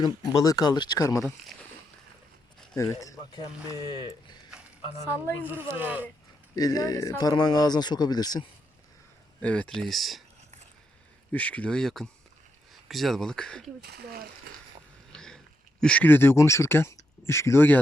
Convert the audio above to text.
Balığı kaldır çıkarmadan. Evet. Bakayım bir. Ananın Sallayın dur kuzusu. bari. Parmağını ağzına sokabilirsin. Evet reis. 3 kiloya yakın. Güzel balık. 2,5 kilo var. 3 kilo diye konuşurken 3 kilo geldi.